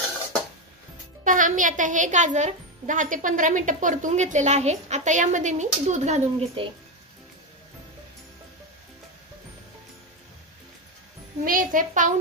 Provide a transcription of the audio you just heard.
पहा, मी आता हे गाजर 10 ते 15 मिनिटं परतून घेतलेलं आहे. आता यामध्ये मी दूध घालून घेते. मी इथे 0.75